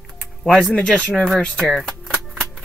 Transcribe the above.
Why is the Magician reversed here?